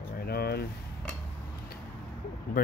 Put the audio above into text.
Right on.